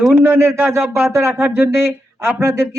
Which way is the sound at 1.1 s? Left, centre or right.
Right.